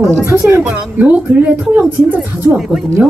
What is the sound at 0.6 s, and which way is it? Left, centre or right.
A woman's voice, right.